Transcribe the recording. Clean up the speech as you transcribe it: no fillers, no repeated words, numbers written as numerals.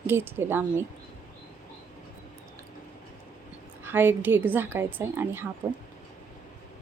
घेतलेला आम्ही. हा एक ढीग झाकायचा आहे आणि हा पण.